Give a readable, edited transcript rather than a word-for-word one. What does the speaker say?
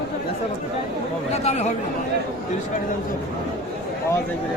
30 কাটি দাম পাওয়া যাবে।